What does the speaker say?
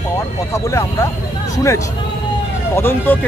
পাওয়ার কথা বলে আমরা শুনেছি। তদন্ত।